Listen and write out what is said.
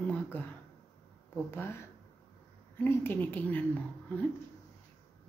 Umaga. Pupa, ano yung tinitingnan mo? Ha?